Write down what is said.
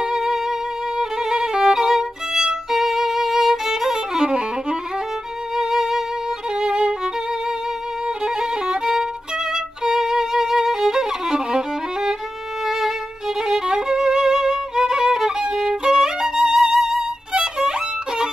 (no speech)